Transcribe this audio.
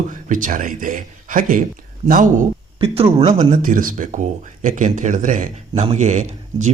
ವಿಚಾರ ಇದೆ. ಹಾಗೆ ನಾವು ಪಿತೃ ಋಣವನ್ನು ತೀರಿಸಬೇಕು. ಯಾಕೆ ಅಂತ ಹೇಳಿದ್ರೆ ನಮಗೆ.